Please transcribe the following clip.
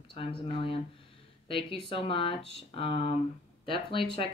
times a million. Thank you so much. Definitely check